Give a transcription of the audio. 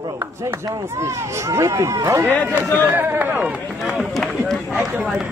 Bro, Jay Jones is tripping, bro. Yeah, Jay Jones. Bro. Acting like.